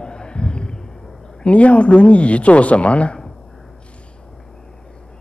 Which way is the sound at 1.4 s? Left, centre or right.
Left.